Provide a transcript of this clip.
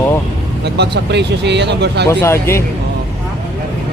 Oo. Nagbagsak presyo si ano, Boss RJ. Boss RJ. Oo.